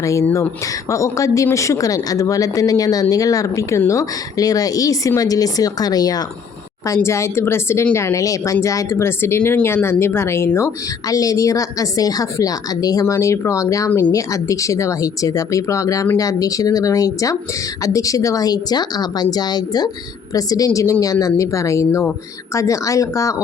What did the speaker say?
പറയുന്നു. ഉഖദ്ദിമു ശുക്രൻ, അതുപോലെ തന്നെ ഞാൻ നന്ദികൾ അർപ്പിക്കുന്നു. ലിറഈസി മജ്ലിസിൽ ഖറിയ, പഞ്ചായത്ത് പ്രസിഡന്റാണ് അല്ലേ? പഞ്ചായത്ത് പ്രസിഡന്റിനും ഞാൻ നന്ദി പറയുന്നു. അല്ലദീ റഅസൽ ഹഫ്ല, അദ്ദേഹമാണ് ഈ പ്രോഗ്രാമിന്റെ അധ്യക്ഷത വഹിച്ചത്. അപ്പോൾ ഈ പ്രോഗ്രാമിന്റെ അധ്യക്ഷത വഹിച്ച ആ പഞ്ചായത്ത് പ്രസിഡൻറ്റിനും ഞാൻ നന്ദി പറയുന്നു. ഖദ് അൽഖ.